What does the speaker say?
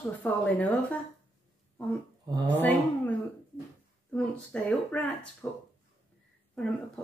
Were falling over on thing. They wouldn't stay upright for them to put.